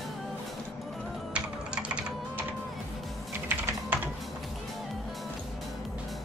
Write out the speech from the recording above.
(no speech)